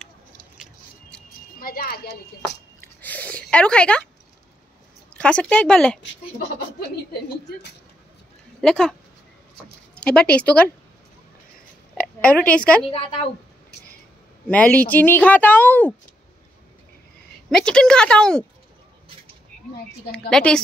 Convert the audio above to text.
मजा आ गया लेकिन। एरो खाएगा? खा सकते हैं एक बार, ले। बाबा तो नहीं थे नीचे। ले खा, एक बार टेस्ट तो कर। एरो टेस्ट कर। नहीं खाता हूँ। मैं लीची नहीं खाता हूँ, मैं चिकन खाता हूँ। मैं चिकन का। ले टेस्ट।